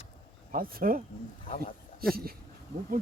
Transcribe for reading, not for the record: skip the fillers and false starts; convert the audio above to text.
봤어? 다 봤다. 못 볼.